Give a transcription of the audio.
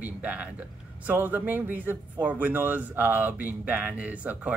Being banned. So the main reason for Winota's being banned is, of course,